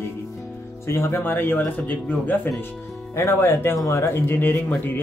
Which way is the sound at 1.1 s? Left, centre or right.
Left.